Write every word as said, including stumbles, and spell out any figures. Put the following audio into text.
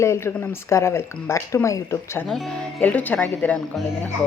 ಎಲ್ರಿಗೂ ನಮಸ್ಕಾರ. Welcome back to my YouTube channel. ಎಲ್ಲರೂ ಚೆನ್ನಾಗಿದ್ದೀರಾ ಅಂದ್ಕೊಂಡಿದ್ದೀನಿ.